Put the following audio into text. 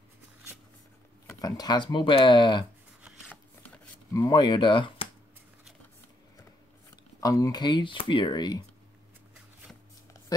Phantasmal Bear. Murder. Uncaged Fury.